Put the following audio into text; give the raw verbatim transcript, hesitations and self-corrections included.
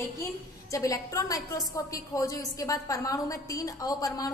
लेकिन जब electron microscope की खोज हुई उसके बाद परमाणु में तीन अवपरमाणु।